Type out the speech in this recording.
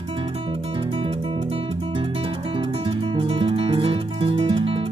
(no speech)